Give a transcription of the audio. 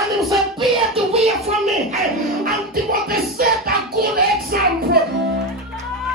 And him said, pave the way for me. And Timothy set a good example.